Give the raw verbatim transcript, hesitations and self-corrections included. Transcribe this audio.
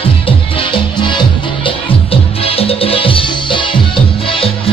(no speech)